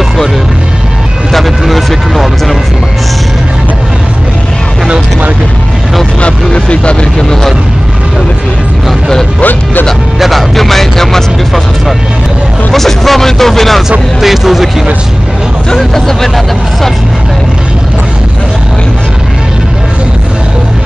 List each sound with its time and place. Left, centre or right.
1.3 s vehicle: centre
6.2 s vehicle: left
9.4 s speech: left
10.1 s speech: centre
12.7 s speech: centre
14.2 s speech: centre
15.8 s speech: centre